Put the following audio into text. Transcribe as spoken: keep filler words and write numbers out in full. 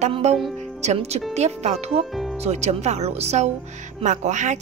Tăm bông chấm trực tiếp vào thuốc rồi chấm vào lỗ sâu mà có hai.